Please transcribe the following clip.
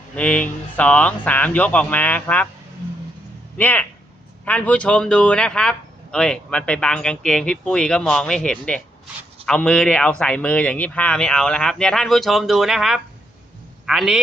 1 2 3ยกออกมาครับ เนี่ย ท่านผู้ชมดูนะครับ เอ้ย มันไปบังกางเกงพี่ปุ้ยก็มองไม่เห็นเด็เอามือเดเอาใส่มืออย่างนี้ผ้าไม่เอาแล้วครับ เนี่ยท่านผู้ชมดูนะครับ อันนี้